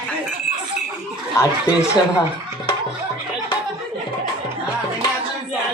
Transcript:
అట్టేసావా?